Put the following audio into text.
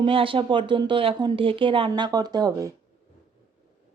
কমে আসা পর্যন্ত এখন ঢেকে রান্না করতে হবে।